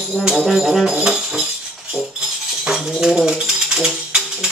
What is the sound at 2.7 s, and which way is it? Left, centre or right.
Music, centre.